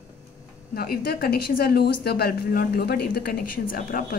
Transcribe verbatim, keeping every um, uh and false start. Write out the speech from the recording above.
Now if the connections are loose, the bulb will not glow, but if the connections are proper,